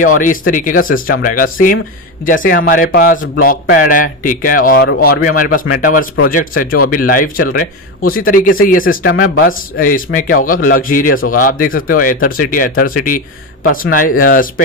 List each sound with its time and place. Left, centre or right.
0.5 s a man's voice: left
9.1 s speech: left
9.5 s a man's voice: left